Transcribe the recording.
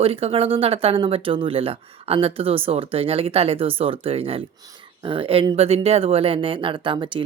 ഒരുക്കങ്ങളൊന്നും നടത്താനൊന്നും പറ്റുമൊന്നുമില്ലല്ലോ അന്നത്തെ ദിവസം ഓർത്ത് കഴിഞ്ഞാൽ, അല്ലെങ്കിൽ തലേ ദിവസം ഓർത്ത് കഴിഞ്ഞാൽ. 80-ന്റെ അതുപോലെ തന്നെ നടത്താൻ പറ്റിയില്ല.